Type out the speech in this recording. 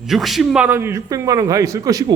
60만 원, 600만 원 가 있을 것이고.